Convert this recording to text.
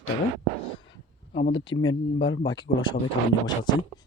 টাকা। আমাদের team member বাকিগুলো সবাই খাবার নিয়ে বসে আছে।